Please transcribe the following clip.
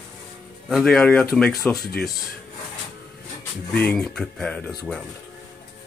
And the area to make sausages is being prepared as well.